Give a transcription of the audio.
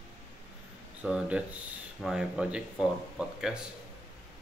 So that's my project for podcast.